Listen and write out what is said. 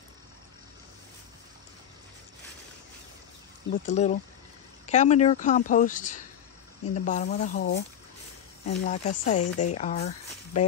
With the little cow manure compost in the bottom of the hole. And like I say, they are